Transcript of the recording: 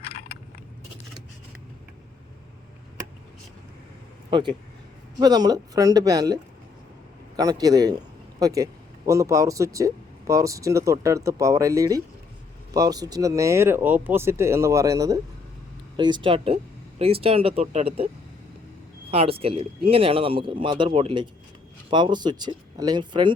Okay, ഇപ്പോൾ നമ്മൾ front panel connect ചെയ്ത് കഴിഞ്ഞു. ഓക്കെ, ഒന്ന് power switch, power സ്വിച്ചിന്റെ തൊട്ടടുത്ത് power LED, power സ്വിച്ചിന്റെ നേരെ ഓപ്പോസിറ്റ് എന്ന് പറയുന്നത് റീസ്റ്റാർട്ട്, റീസ്റ്റാർട്ടിന്റെ തൊട്ടടുത്ത് hard disk LED. ഇങ്ങനെയാണ് നമുക്ക് മദർ ബോർഡിലേക്ക് പവർ സ്വിച്ച് അല്ലെങ്കിൽ ഫ്രണ്ട്.